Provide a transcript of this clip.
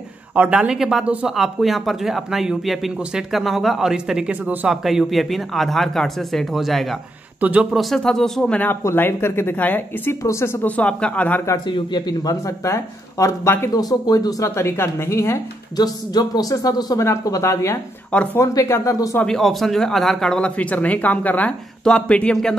और डालने के बाद दोस्तों आपको यहाँ पर जो है अपना यूपीआई पिन को सेट करना होगा और इस तरीके से दोस्तों आपका यूपीआई पिन आधार कार्ड से सेट हो जाएगा। तो जो प्रोसेस था दोस्तों मैंने आपको लाइव करके दिखाया है, इसी प्रोसेस से दोस्तों आपका आधार कार्ड से यूपीआई पिन बन सकता है और बाकी दोस्तों कोई दूसरा तरीका नहीं है। जो प्रोसेस था दोस्तों मैंने आपको बता दिया है। और फोन पे के अंदर दोस्तों अभी ऑप्शन जो है आधार कार्ड वाला फीचर नहीं काम कर रहा है, तो आप पेटीएम के अंदर।